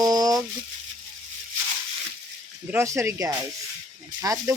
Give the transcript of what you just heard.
Grocery, guys. Hotdog.